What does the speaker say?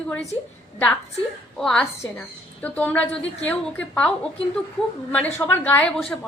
করেছি, ডাকছি, ও আসছে না। তো তোমরা যদি কেউ ওকে পাও, ও কিন্তু খুব মানে সবার গায়ে বসে পড়ে।